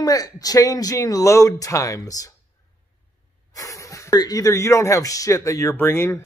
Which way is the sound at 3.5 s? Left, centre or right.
Left.